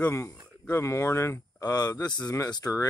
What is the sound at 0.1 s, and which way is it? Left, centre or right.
Speech, left.